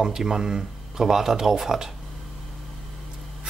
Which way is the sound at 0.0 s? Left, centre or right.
Centre.